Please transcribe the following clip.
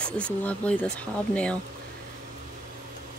This is lovely, this hobnail.